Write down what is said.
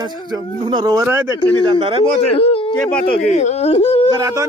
ना रो रहा है, देखे नहीं जाता रे बहुत, के बात होगी? जरा तो।